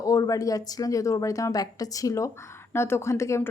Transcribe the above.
ওর বাড়ি যাচ্ছিলাম, যেহেতু ওর বাড়িতে আমার ব্যাগটা ছিল না, তো ওখান থেকে আমি।